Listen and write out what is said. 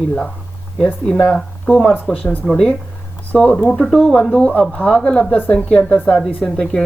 ಇಲ್ಲ. ಎಸ್, ಇನ್ನು 2 marks questions ನೋಡಿ. ಸೊ √2 ಒಂದು ಅಭಾಗಲಬ್ಧ ಸಂಖ್ಯೆ ಅಂತ ಸಾಧಿಸಿ ಅಂತ ಕೇಳಿ.